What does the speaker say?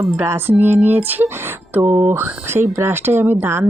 Brush নিয়ে নিয়েছি। তো সেই ব্রাশটাই আমি দান।